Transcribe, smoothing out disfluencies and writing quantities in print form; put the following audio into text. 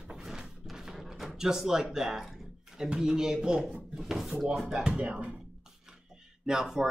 Just like that, and being able to walk back down. Now for